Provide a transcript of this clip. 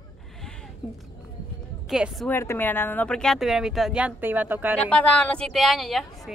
Qué suerte, mira, Nano, no, porque ya te hubiera invitado, ya te iba a tocar. Ya pasaron los 7 años ya. Sí.